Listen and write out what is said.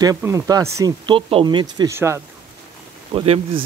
Tempo não está assim totalmente fechado, podemos dizer.